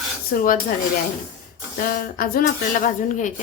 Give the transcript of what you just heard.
सुरुवात झालेली आहे. तर अजून आपल्याला भाजून घ्यायचे.